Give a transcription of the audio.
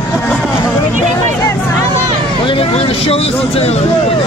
We're gonna show this to Taylor.